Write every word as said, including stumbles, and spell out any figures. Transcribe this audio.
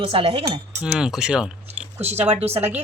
दिवस आला आहे का नाही? हम्म, खुशी राहून. खुशीच्या वाढदिवसाला गेली.